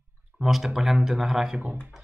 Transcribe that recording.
Можете поглянути на графіку.